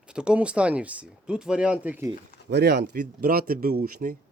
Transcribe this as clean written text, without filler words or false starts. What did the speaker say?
В такому стані всі. Тут варіант який? Варіант відбрати беушний.